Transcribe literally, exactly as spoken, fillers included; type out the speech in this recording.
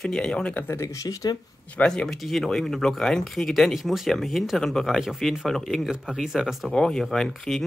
Finde ich eigentlich auch eine ganz nette Geschichte. Ich weiß nicht, ob ich die hier noch irgendwie in den Block reinkriege, denn ich muss hier im hinteren Bereich auf jeden Fall noch irgendwie das Pariser Restaurant hier reinkriegen.